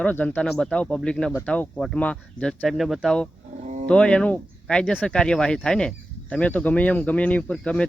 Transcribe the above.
કરો, જનતાને બતાવો, પબ્લિકને બતાવો, કોર્ટમાં જજ સાહેબને બતાવો, તો એનું કાયદેસર કાર્યવાહી થાય ને. તમે તો ગમે એમ ગમે એની ઉપર ગમે.